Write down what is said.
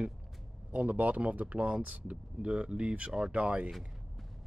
On the bottom of the plant, the leaves are dying.